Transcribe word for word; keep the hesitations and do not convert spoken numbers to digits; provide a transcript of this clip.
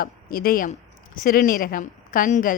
இதயம், சிறுநீரகம், கண்கள்.